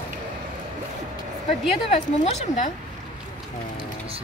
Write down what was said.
С победой вас! Мы можем, да?